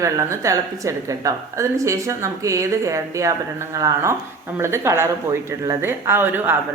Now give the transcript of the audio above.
വെള്ളം ഒന്ന് തിളപ്പിച്ചെടുക്കട്ടോ. അതിനുശേഷം നമുക്ക് ഏത് ഗ്യാരണ്ടി ആഭരണങ്ങളാണോ നമ്മളത് കളറ് പോയിട്ടുള്ളത് ആ ഒരു ആഭരണം.